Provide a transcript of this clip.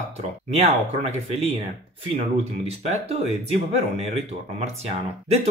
Miao, Cronache Feline, Fino all'ultimo dispetto e Zio Paperone, Il ritorno marziano. Detto